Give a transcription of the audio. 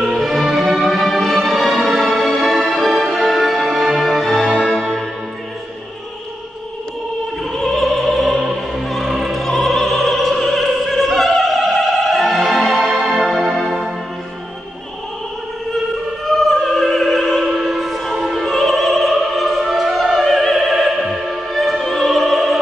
(no speech)